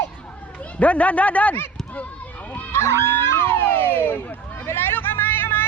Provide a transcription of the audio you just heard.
เดินเดินเดินเดิน ไม่เป็นไรลูกเอาไหมเอาไหม